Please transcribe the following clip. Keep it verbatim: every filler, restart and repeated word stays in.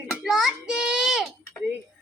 รถดี ดี